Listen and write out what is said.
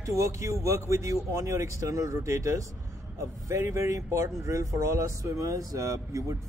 To work with you on your external rotators. A very, very important drill for all our swimmers. You would